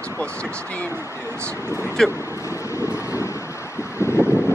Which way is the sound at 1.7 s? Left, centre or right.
Right.